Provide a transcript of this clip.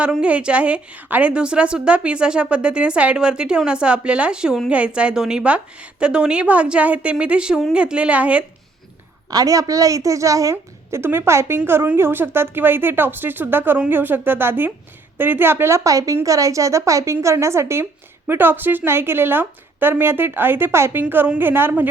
मारून घ्यायचे आहे आणि दुसरासुद्धा पीस अशा पद्धतीने साईडवरती ठेवून असं आपल्याला शिवून घ्यायचा आहे दोन्ही भाग. तर दोन्ही भाग जे आहेत ते मी ते शिवून घेतलेले आहेत आणि आपल्याला इथे जे आहे ते तुम्ही पायपिंग करून घेऊ शकतात किंवा इथे टॉप स्टिचसुद्धा करून घेऊ शकतात आधी. तर इथे आपल्याला पायपिंग करायचे आहे. तर पायपिंग करण्यासाठी मी टॉप स्टिच नाही केलेलं, तर मी इथे पायपिंग करून घेणार म्हणजे.